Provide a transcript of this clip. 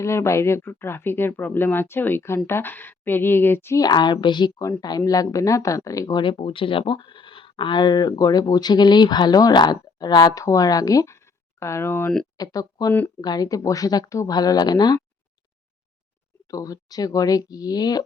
বাইরে একটু ট্রাফিকের প্রবলেম আছে, ওইখানটা পেরিয়ে গেছি। আর বেশিক্ষণ টাইম লাগবে না, তাড়াতাড়ি ঘরে পৌঁছে যাব। আর ঘরে পৌঁছে গেলেই ভালো, রাত রাত হওয়ার আগে, কারণ এতক্ষণ গাড়িতে বসে থাকতেও ভালো লাগে না। তো হচ্ছে ঘরে গিয়ে।